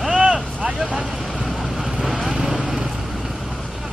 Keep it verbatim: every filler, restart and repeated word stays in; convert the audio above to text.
हाँ।